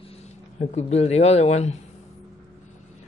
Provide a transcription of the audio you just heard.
I could build the other one.